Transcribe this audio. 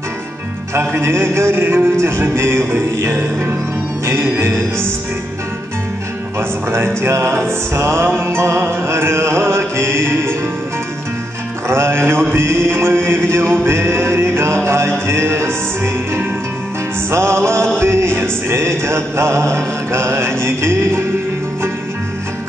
Так не горюйте же, милые невесты, возвратятся моряки в край любимый, где у берега Одессы золотые светят огоньки.